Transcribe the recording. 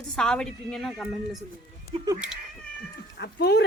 சாவடிப்பீங்கன்னா கமெண்ட்ல சொல்லுங்க. அப்பவும்.